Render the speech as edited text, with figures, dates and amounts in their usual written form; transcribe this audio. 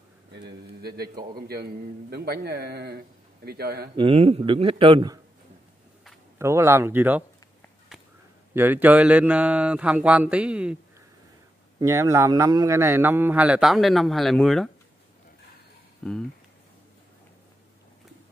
Dịch cộ công trường đứng bánh đi chơi hả? Ừ, đứng hết trơn. Đâu có làm được gì đâu. Giờ đi chơi lên tham quan tí. Nhà em làm năm cái này năm 2008 đến năm 2010 đó. Ừ.